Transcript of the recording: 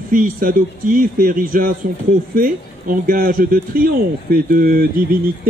Fils adoptif érigea son trophée en gage de triomphe et de divinité.